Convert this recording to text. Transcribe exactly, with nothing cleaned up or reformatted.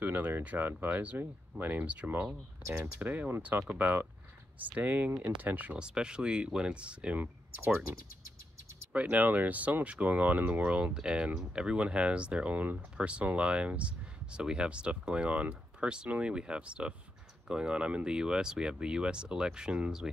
To another Jah Advisory. My name is Jamal, and today I want to talk about staying intentional, especially when it's important. Right now, there's so much going on in the world, and everyone has their own personal lives. So we have stuff going on personally, we have stuff going on. I'm in the U S, we have the U S elections, we